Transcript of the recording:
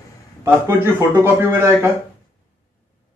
पासपोर्टची फोटोकॉपी वगैरे आहे का?